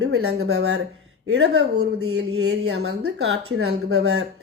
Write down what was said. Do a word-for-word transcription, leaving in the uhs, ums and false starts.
விளங்குபவர். இடப ஊர்தியில் ஏறி அமர்ந்து காட்சி நல்குபவர்.